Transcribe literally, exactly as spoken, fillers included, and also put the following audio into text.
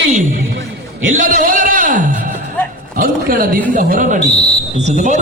ಇಲ್ಲದೆ ಹೋದರೆ ಅಂಕಣದಿಂದ ಹೊರನಡಿ.